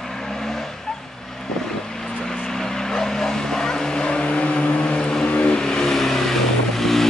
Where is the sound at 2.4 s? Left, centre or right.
Centre.